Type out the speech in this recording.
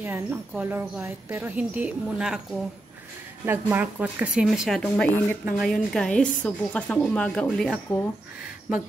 Yan, ang color white. Pero hindi muna ako nagmarkot kasi masyadong mainit na ngayon, guys. So bukas ng umaga uli ako.